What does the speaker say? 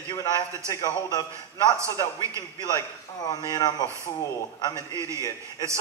You and I have to take a hold of, not so that we can be like, oh man, I'm a fool, I'm an idiot. It's